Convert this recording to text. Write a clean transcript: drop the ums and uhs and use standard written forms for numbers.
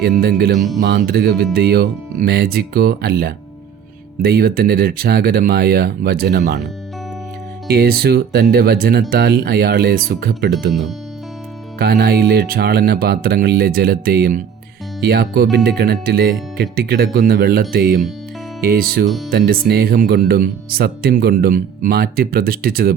എന്തെങ്കിലും മാന്ത്രിക വിദ്യയോ മാജിക്കോ അല്ല, ദൈവത്തിന്റെ രക്ഷാകരമായ വചനമാണ്. യേശു തന്റെ വചനത്താൽ അയാളെ സുഖപ്പെടുത്തുന്നു. കാനായിലെ ക്ഷാളന പാത്രങ്ങളിലെ ജലത്തെയും യാക്കോബിന്റെ കിണറ്റിലെ കെട്ടിക്കിടക്കുന്ന വെള്ളത്തെയും യേശു തന്റെ സ്നേഹം കൊണ്ടും സത്യം കൊണ്ടും മാറ്റി പ്രതിഷ്ഠിച്ചത്.